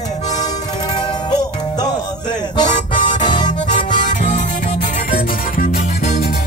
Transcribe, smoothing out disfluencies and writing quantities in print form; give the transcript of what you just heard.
1, 2, 3.